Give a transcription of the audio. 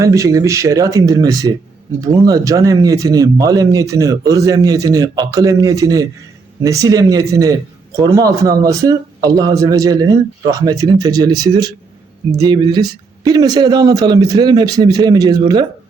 Bir şekilde bir şeriat indirmesi, bununla can emniyetini, mal emniyetini, ırz emniyetini, akıl emniyetini, nesil emniyetini koruma altına alması Allah Azze ve Celle'nin rahmetinin tecellisidir diyebiliriz. Bir mesele daha anlatalım, bitirelim. Hepsini bitiremeyeceğiz burada.